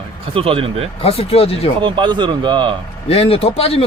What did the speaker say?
갈수록 좋아지는데? 갈수록 좋아지죠. 카본 빠져서 그런가. 얘 이제 더 빠지면.